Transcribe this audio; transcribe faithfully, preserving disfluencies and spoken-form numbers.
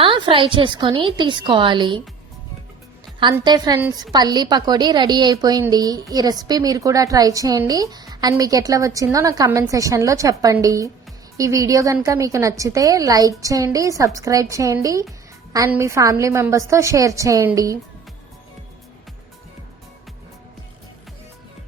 Fry చేసుకొని తీసుకోవాలి. అంతే ఫ్రెండ్స్, పల్లీ పకోడీ రెడీ అయిపోయింది. ఈ రెసిపీ మీరు కూడా ట్రై చేయండి అండ్ మీకు ఎట్లా వచ్చిందో నాకు కమెంట్ సెషన్లో చెప్పండి. ఈ వీడియో కనుక మీకు నచ్చితే లైక్ చేయండి, సబ్స్క్రైబ్ చేయండి and me family మెంబర్స్తో షేర్ చేయండి.